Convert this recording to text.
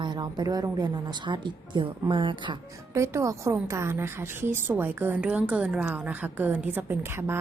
ายล้อมไปด้วยโรงเรียนนานาชาติอีกเยอะมากค่ะ ด้วยตัวโครงการนะคะที่สวยเกินเรื่องเกินราวนะคะ เกินที่จะเป็นแค่บ้าน